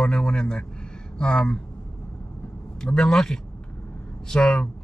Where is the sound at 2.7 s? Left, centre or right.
Centre.